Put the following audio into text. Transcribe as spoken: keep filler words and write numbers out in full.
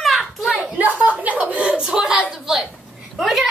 Not playing. No, no. Someone has to play. We're gonna.